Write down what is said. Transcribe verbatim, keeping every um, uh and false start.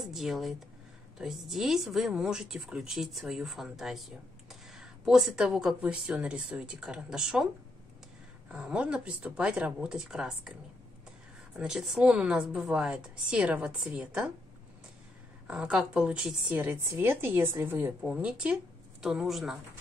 Делает. То есть здесь вы можете включить свою фантазию. После того, как вы все нарисуете карандашом, можно приступать работать красками. Значит, слон у нас бывает серого цвета. Как получить серый цвет? Если вы помните, то нужно